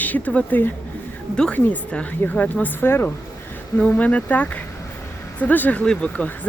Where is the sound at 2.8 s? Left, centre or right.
Left.